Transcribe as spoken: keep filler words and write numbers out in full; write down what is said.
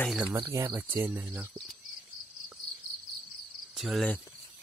Đây là mắt ghép ở trên này nó cũng chưa lên.